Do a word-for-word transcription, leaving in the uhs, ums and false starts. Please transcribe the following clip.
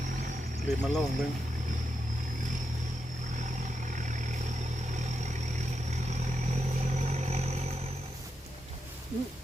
เลยมาลองเบิ่ง